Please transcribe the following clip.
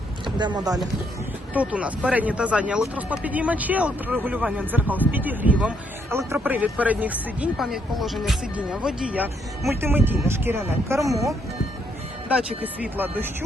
Йдемо далі. Тут у нас передні та задні електросклопідіймачі, електрорегулювання дзеркал з підігрівом, електропривід передніх сидінь, пам'ять положення сидіння водія, мультимедійне шкіряне кермо, датчики світла, дощу.